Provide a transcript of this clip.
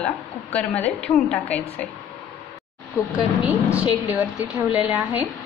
कुकरमध्ये ठेवून टाकायचं आहे. कुकर मी शेगडीवरती ठेवलेले आहे.